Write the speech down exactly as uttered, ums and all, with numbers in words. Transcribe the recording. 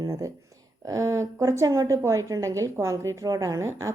കുറച്ചങ്ങോട്ട് പോയിട്ടുണ്ടെങ്കിൽ കോൺക്രീറ്റ് റോഡാണ്. ആ.